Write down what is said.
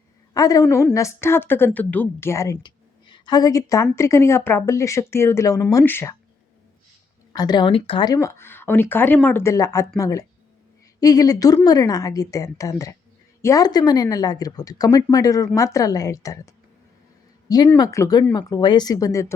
ಆದರೆ ಅವನು ನಷ್ಟ ಆಗ್ತಕ್ಕಂಥದ್ದು ಗ್ಯಾರಂಟಿ. ಹಾಗಾಗಿ ತಾಂತ್ರಿಕನಿಗೆ ಆ ಪ್ರಾಬಲ್ಯ ಶಕ್ತಿ ಇರೋದಿಲ್ಲ, ಅವನು ಮನುಷ್ಯ. ಆದರೆ ಅವನಿಗೆ ಕಾರ್ಯ ಮಾಡೋದೆಲ್ಲ ಆತ್ಮಗಳೇ. ಈಗ ಇಲ್ಲಿ ದುರ್ಮರಣ ಆಗಿದೆ ಅಂತ ಅಂದರೆ ಯಾರದೇ ಮನೆಯಲ್ಲಾಗಿರ್ಬೋದು, ಕಮೆಂಟ್ ಮಾಡಿರೋರ್ಗೆ ಮಾತ್ರ ಅಲ್ಲ ಹೇಳ್ತಾ ಇರೋದು, ಹೆಣ್ಮಕ್ಳು ಗಂಡು ಮಕ್ಕಳು ವಯಸ್ಸಿಗೆ ಬಂದಿರ್ತಕ್ಕಂಥ.